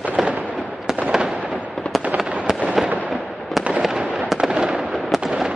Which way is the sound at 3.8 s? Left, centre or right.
Centre.